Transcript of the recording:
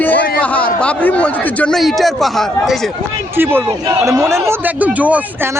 পাহাড়, বাবরি মসজিদের জন্য ইটের পাহাড়। এই যে কি বলবো, মানে মনের মধ্যে একদম জোশ।